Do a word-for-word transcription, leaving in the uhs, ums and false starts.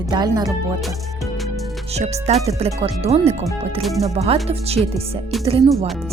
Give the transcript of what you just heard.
Відповідальна робота. Щоб стати прикордонником, потрібно багато вчитися і тренуватися.